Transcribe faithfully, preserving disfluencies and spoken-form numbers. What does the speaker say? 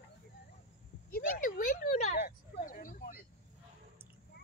Even the window not closed.